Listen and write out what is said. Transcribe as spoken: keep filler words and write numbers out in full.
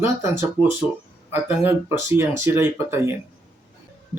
Sugatan sa puso at nangagpasiyang sila'y patayin.